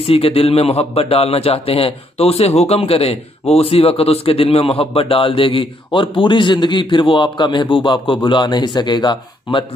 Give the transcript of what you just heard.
किसी के दिल में मोहब्बत डालना चाहते हैं तो उसे हुक्म करें, वो उसी वक्त उसके दिल में मोहब्बत डाल देगी और पूरी ज़िंदगी फिर वो आपका महबूब आपको भुला नहीं सकेगा।